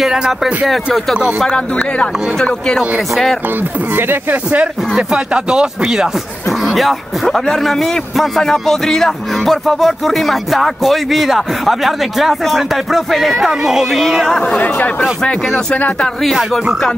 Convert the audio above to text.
Quieran aprender, si hoy todo farandulera, yo solo quiero crecer. ¿Querés crecer? Te falta dos vidas. Ya, hablarme a mí, manzana podrida. Por favor, tu rima está cohibida. Hablar de clases frente al profe de esta movida. Frente al profe que no suena tan real, voy buscando.